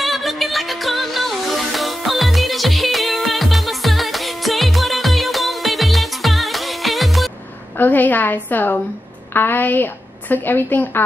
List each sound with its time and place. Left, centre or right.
0.0 s music: centre
7.8 s a woman's voice: left